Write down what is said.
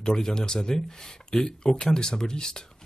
Dans les dernières années, et aucun des symbolistes.